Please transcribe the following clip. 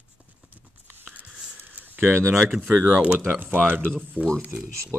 Okay, and then I can figure out what that 5 to the fourth is.